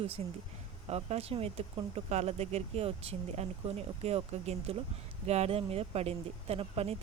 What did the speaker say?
చూసింది. అవకాశం వెతుక్కుంటూ కాళ్ళ దగ్గరికే వచ్చింది అనుకుని ఒకే ఒక్క గెంతులో గాడిద మీద పడింది. తన పని.